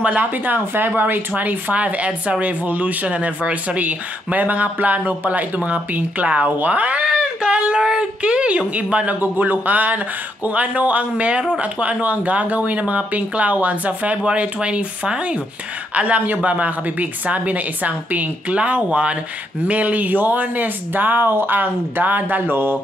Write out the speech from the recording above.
Malapit na ang February 25, EDSA Revolution Anniversary. May mga plano pala ito mga Pinklawan. Kalarki! Yung iba naguguluhan kung ano ang meron at kung ano ang gagawin ng mga Pinklawan sa February 25. Alam nyo ba mga kabibig, sabi ng isang Pinklawan, milyones daw ang dadalo.